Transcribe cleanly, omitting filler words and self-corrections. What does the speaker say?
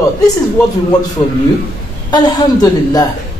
This is what we want from you. Alhamdulillah.